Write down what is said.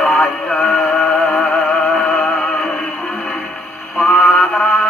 ลายเกิน ฝากรั